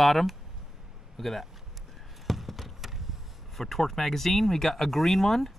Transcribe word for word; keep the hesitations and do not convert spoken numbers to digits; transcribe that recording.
Bottom. Look at that. For Torque Magazine, we got a green one.